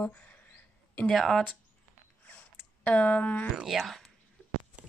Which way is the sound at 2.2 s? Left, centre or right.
Left.